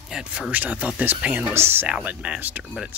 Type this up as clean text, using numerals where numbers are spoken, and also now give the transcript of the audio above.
At first I thought this pan was Saladmaster, but it's